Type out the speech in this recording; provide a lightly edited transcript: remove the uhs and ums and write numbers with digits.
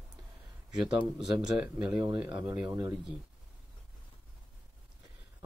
Že tam zemře miliony a miliony lidí.